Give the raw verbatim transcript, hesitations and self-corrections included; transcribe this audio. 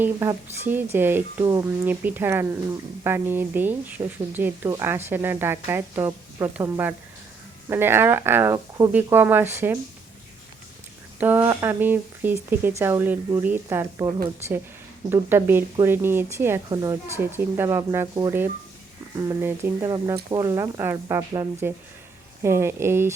ভাবছি যে একটু পিঠা বানিয়ে দিই, শ্বশুর যেহেতু আসে না ঢাকায়, তো প্রথমবার মানে আর খুবই কম আসে। তো আমি ফ্রিজ থেকে চাউলের গুঁড়ি, তারপর হচ্ছে দুধটা বের করে নিয়েছি। এখন হচ্ছে চিন্তা ভাবনা করে মানে চিন্তা ভাবনা করলাম আর ভাবলাম যে হ্যাঁ এই।